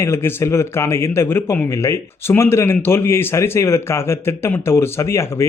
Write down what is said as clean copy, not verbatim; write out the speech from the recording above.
செல்வதற்கான எந்த விருப்பமும் இல்லை. சுமந்திரனின் தோல்வியை சரி செய்வதற்காக திட்டமிட்ட ஒரு சதியாகவே